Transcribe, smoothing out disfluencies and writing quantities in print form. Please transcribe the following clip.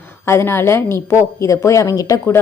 அதனால நீ போ, இதை போய் அவங்கிட்ட கூட.